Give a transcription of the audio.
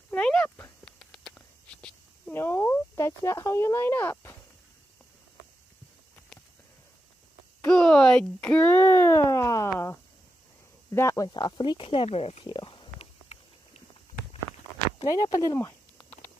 Line up. No, that's not how you line up. Good girl. That was awfully clever of you. Line up a little more.